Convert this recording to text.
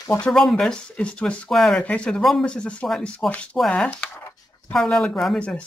What a rhombus is to a square, okay? So the rhombus is a slightly squashed square. The parallelogram is a